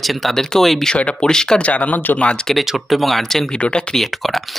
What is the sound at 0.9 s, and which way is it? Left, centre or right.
Speech, left.